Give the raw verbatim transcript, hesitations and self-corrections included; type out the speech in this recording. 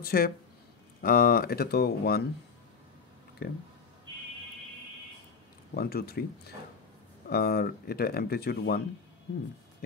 হচ্ছে এটা তো one okay one two three আর এটা অ্যাম্পলিটিউড ওয়ান হুম।